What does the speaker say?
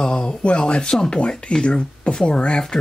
Well, at some point, either before or after.